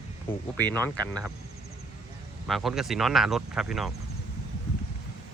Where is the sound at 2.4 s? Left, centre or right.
Centre.